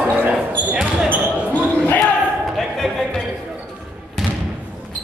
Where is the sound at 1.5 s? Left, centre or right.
Left.